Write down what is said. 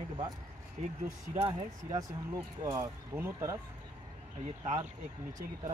के बाद एक जो सिरा है, सिरा से हम लोग दोनों तरफ ये तार एक नीचे की तरफ।